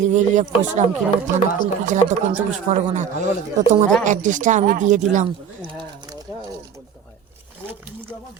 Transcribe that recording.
বেরিয়ে পোস্ট রামকৃষ্ণ, থানা কুলপি, জেলা দক্ষিণ 24 পরগনা। তো তোমাদের অ্যাড্রেসটা আমি দিয়ে দিলাম।